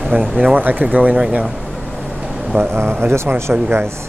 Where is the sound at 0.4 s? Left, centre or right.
Right.